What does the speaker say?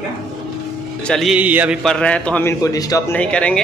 चलिए ये अभी पढ़ रहे हैं तो हम इनको डिस्टर्ब नहीं करेंगे।